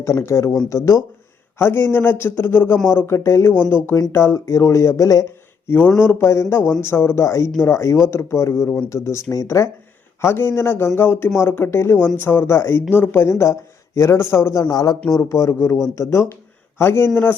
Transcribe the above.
ತನಕ ಇರುವಂಥದ್ದು. ಹಾಗೆ ಇಂದಿನ ಚಿತ್ರದುರ್ಗ ಮಾರುಕಟ್ಟೆಯಲ್ಲಿ ಒಂದು ಕ್ವಿಂಟಾಲ್ ಈರುಳ್ಳಿಯ ಬೆಲೆ 700 ರೂಪಾಯಿಯಿಂದ 1550 ರೂಪಾಯಿವರೆಗೂ ಇರುವಂಥದ್ದು ಸ್ನೇಹಿತರೆ. ಹಾಗೆ ಇಂದಿನ ಗಂಗಾವತಿ ಮಾರುಕಟ್ಟೆಯಲ್ಲಿ 1500 ರೂಪಾಯಿಯಿಂದ 2400 ರೂಪಾಯಿವರೆಗೂ ಇರುವಂಥದ್ದು. ಹಾಗೆ ಇಂದಿನ.